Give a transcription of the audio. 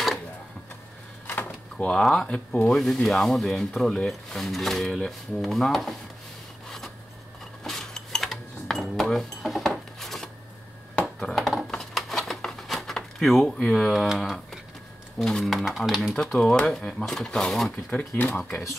Qua, e poi vediamo dentro le candele. Una, due, tre, più un alimentatore, ma aspettavo anche il carichino. Ah, ok, è